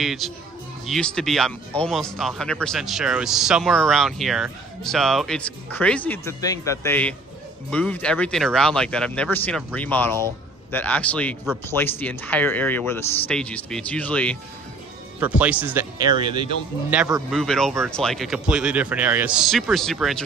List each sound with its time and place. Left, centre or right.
0.0 s speech: centre
15.1 s speech: centre
16.2 s speech: centre
16.9 s speech: centre